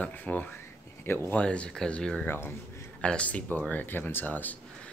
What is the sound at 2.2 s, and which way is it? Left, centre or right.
Speech, left.